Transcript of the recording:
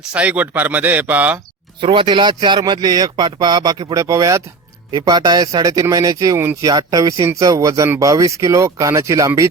Sai goat farm मध्ये. पहा, सुरुवातीला चार मधली एक पाट पहा, बाकी पुढे पाहूयात. ही पाट आहे 3.5 महिन्याची, उंची 28 इंच, वजन 22 किलो, कानाची लांबी.